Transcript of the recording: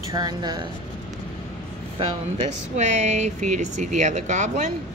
Turn the phone this way for you to see the other goblin.